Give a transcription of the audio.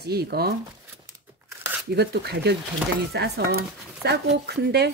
이것도 가격이 굉장히 싸서 싸고 큰데.